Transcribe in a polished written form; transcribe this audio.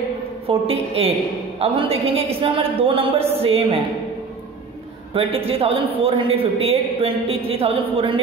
23,448। अब हम देखेंगे इसमें हमारे दो नंबर सेम है, 23,458, 23,400।